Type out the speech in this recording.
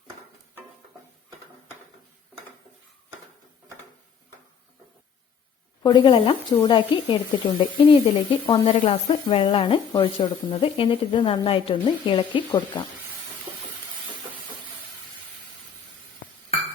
പൊടികളെല്ലാം ചൂടാക്കി എടുത്തിട്ടുണ്ട്. ഇനി ഇതിലേക്ക് 1.5 ഗ്ലാസ് വെള്ളമാണ് ഒഴിച്ചു കൊടുക്കുന്നത്. എന്നിട്ടിത് നന്നായിട്ടൊന്ന് ഇളക്കി കൊടുക്കാം.